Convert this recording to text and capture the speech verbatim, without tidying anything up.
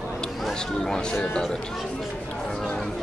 What else do we want to say about it? Um,